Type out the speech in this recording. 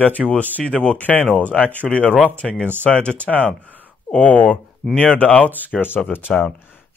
That you will see the volcanoes actually erupting inside the town or near the outskirts of the town.